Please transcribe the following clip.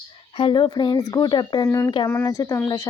Hello friends, good afternoon. কেমন আছো তোমরা?